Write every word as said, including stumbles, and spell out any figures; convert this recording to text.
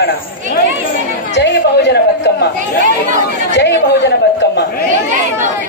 జై బహుజన బతుకమ్మ, జై బహుజన బతుకమ్మ.